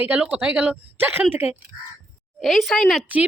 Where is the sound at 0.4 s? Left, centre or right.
Centre.